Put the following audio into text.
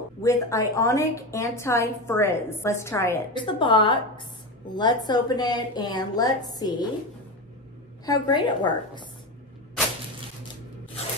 With Ionic Anti-Frizz. Let's try it. Here's the box. Let's open it and let's see how great it works.